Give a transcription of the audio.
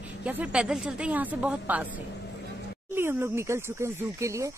या फिर पैदल चलते हैं, यहाँ से बहुत पास है। हम लोग निकल चुके हैं जू के लिए।